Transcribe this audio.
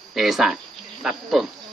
第三，八宝。